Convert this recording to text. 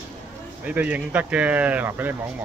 你哋認得嘅，嗱，俾你望一望。